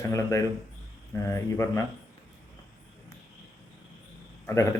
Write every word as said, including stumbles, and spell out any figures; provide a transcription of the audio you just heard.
എന്തായാലും ഈ പറഞ്ഞ അദ്ദേഹത്തിന്.